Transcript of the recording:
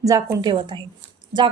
झाकून ठेवत आहे.